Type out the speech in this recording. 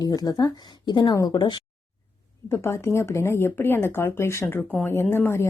இதில் தான் இதை நான் உங்கள் கூட இப்போ பார்த்தீங்க அப்படின்னா எப்படி அந்த கால்குலேஷன் இருக்கும், எந்த மாதிரி.